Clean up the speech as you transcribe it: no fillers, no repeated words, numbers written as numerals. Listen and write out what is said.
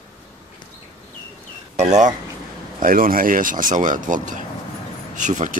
طلع هاي لونها إيش؟ عسواد، وضح. شوف.